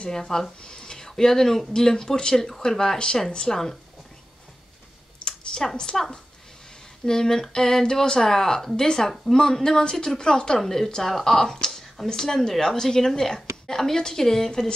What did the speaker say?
I alla fall. Och jag hade nog glömt bort själva känslan. Känslan? Nej, men det var så här, det är så här, när man sitter och pratar om det ut så här, ja, men Slender då, vad tycker ni om det? Ja, men jag tycker det är faktiskt.